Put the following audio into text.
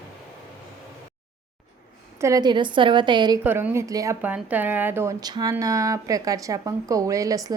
चला, तिथं सर्व तयारी करून घेतली आपण. तर दोन छान प्रकारचे आपण कवळे.